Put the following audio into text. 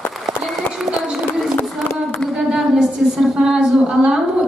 Я хочу также выразить слова благодарности Сарфаразу Аламу.